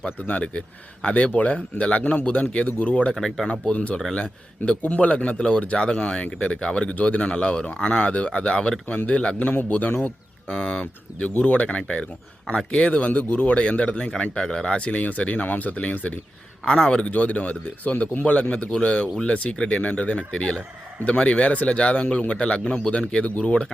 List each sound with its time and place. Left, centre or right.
0.3 s speech: left
3.1 s speech: centre
3.4 s speech: left
10.5 s speech: left
16.6 s speech: centre
17.0 s speech: left
22.6 s speech: centre
22.9 s speech: left